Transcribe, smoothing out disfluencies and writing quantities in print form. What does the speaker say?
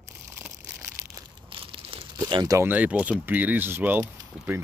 And down there he brought some beeries as well. We've been